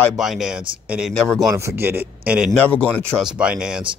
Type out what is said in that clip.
Binance, and they're never going to forget it, and they're never going to trust Binance.